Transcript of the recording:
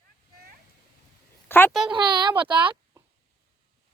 เขาตึกแหบ่จัก